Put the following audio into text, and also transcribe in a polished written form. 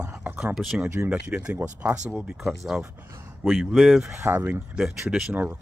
Accomplishing a dream that you didn't think was possible because of where you live, having the traditional